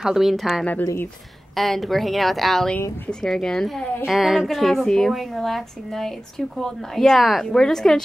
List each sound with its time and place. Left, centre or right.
0.0 s a woman's voice: centre
3.1 s speech: centre
4.1 s a woman's voice: centre